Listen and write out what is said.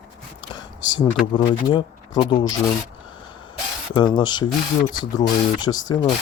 Всім доброго дня. Продовжуємо наше відео. Це друга його частина.